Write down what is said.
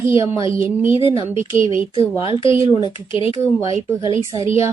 அம்மா என் மீது நம்பிக்கை வைத்து வாழ்க்கையில் உனக்கு கிடைக்கும் வாய்ப்புகளை சரியாக.